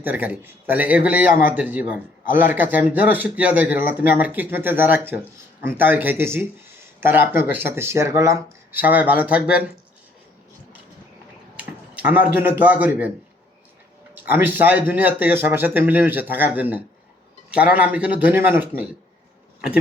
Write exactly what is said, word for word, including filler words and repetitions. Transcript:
তরকারি। তাহলে এগুলোই আমাদের জীবন। আল্লাহর কাছে আমি জোর শুক্রিয়া আদায় করি, আল্লাহ তুমি আমার কিসমতে যা রাখছো আমি তাই খাইতেছি। তারা আপনাদের সাথে শেয়ার করলাম। সবাই ভালো থাকবেন, আমার জন্য দোয়া করিবেন। আমি চাই দুনিয়ার থেকে সবার সাথে মিলেমিশে থাকার জন্য, কারণ আমি কোনো ধনী মানুষ নেই।